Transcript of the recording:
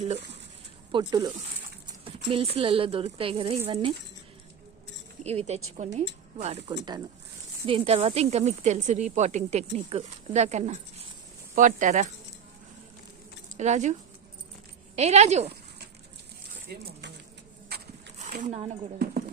పొట్టులు మిల్స్లలో దొరుకుతాయి కదా, ఇవన్నీ ఇవి తెచ్చుకొని వాడుకుంటాను. దీని తర్వాత ఇంకా మీకు తెలుసు రీపాటింగ్ టెక్నిక్. దాకన్నా పోట్టారా రాజు? ఏ రాజు, ఏం నాన్న కూడా.